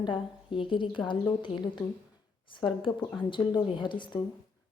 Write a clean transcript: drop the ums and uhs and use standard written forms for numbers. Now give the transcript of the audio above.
ఎగిరి గాల్లో తేలుతూ స్వర్గపు అంచుల్లో విహరిస్తూ.